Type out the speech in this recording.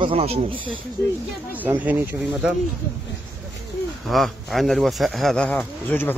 ب 12000. سامحيني شوفي مدام، ها عندنا الوفاء هذا، ها زوج.